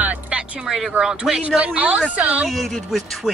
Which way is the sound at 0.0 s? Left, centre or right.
Right.